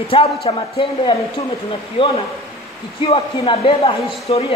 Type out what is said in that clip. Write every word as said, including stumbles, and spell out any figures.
Kitabu cha Matendo ya Mitume tunakiona kikiwa kinabeba historia.